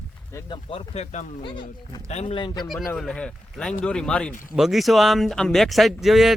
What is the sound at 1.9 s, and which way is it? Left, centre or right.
Speech, left.